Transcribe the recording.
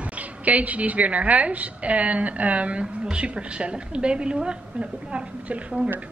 Keetje die is weer naar huis. En het was super gezellig met baby Lua. Ik ben de oplader van mijn telefoon weer.